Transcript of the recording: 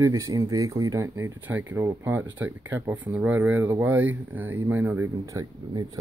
Do this in vehicle, you don't need to take it all apart, just take the cap off and the rotor out of the way. You may not even need to take